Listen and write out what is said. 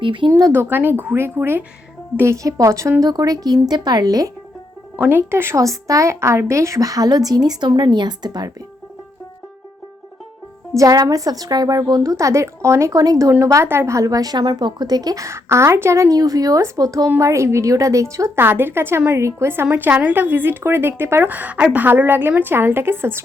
বিভিন্ন দোকানে ঘুরে ঘুরে দেখে পছন্দ করে কিনতে পারলে অনেকটা সস্তায় আর বেশ ভালো জিনিস তোমরা নিয়ে আসতে পারবে। যারা আমার সাবস্ক্রাইবার বন্ধু, তাদের অনেক অনেক ধন্যবাদ আর ভালোবাসা আমার পক্ষ থেকে। আর যারা নিউ ভিউয়ার্স, প্রথমবার এই ভিডিওটা দেখছো, তাদের কাছে আমার রিকোয়েস্ট, আমার চ্যানেলটা ভিজিট করে দেখতে পারো, আর ভালো লাগলে আমার চ্যানেলটাকে সাবস্ক্রাইব।